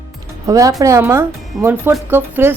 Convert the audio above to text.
હવે આપણે આમાં 1/4 કપ ફ્રેશ